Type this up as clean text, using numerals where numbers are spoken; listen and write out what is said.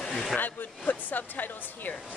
I would put subtitles here.